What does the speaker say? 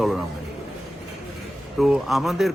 Dollar আমদানি করি। তো আমাদের